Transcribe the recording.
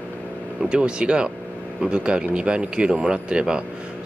上司が部下より2倍の給料をもらってれば、